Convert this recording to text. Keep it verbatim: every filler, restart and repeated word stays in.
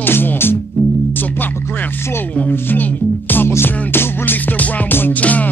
On. So Papa Grand flow on, flow. Papa's turn to release the rhyme one time.